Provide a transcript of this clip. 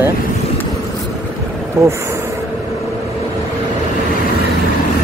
Of.